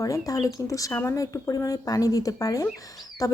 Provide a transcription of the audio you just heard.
করেন তাহলে কিন্তু সামান্য একটু পরিমাণে পানি দিতে পারেন। তবে